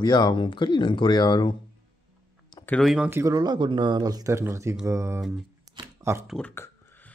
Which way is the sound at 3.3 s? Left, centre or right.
Right.